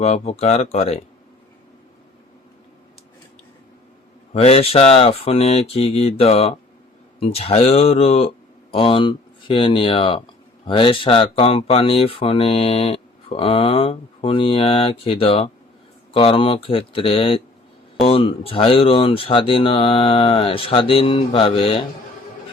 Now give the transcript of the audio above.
বা উপকার করে। 회사 분위기도 자유로운 편이에요. 회사 company 분위기도 কর্মক্ষেত্রে 자유로운 স্বাধীনভাবে।